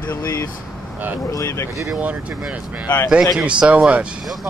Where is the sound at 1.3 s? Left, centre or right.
Left.